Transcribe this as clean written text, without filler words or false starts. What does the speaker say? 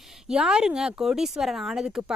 யாருங்க கோடீஸ்வரர் ஆனதுக்கு?